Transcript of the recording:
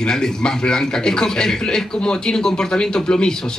Es más blanca que Es como, tiene un comportamiento plomizo.